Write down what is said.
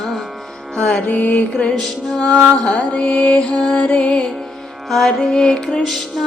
Hare Krishna Hare Hare, Hare Krishna.